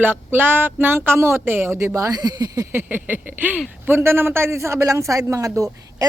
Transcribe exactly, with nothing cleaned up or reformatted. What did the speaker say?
Bulaklak ng kamote, o di ba? Punta naman tayo dito sa kabilang side, mga do.